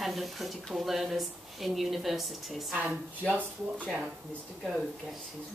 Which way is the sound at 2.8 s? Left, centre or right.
Right.